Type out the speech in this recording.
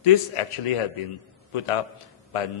This actually had been put up by